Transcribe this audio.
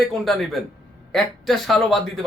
কোনটা নেবেন, একটা শালও বাদ দিতে।